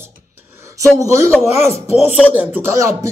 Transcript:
So we go use our hands sponsor them to carry out big.